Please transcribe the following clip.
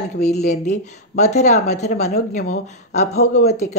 వీల్లేంది. మధుర మధుర మనోజ్ఞము అభోగవతి.